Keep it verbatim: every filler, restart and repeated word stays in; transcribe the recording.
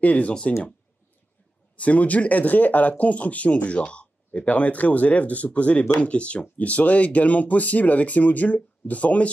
Et les enseignants. Ces modules aideraient à la construction du genre et permettraient aux élèves de se poser les bonnes questions. Il serait également possible avec ces modules de former